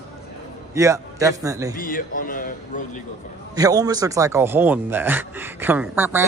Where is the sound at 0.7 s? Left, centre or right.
Centre.